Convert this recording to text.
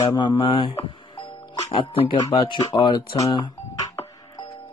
Out my mind. I think about you all the time.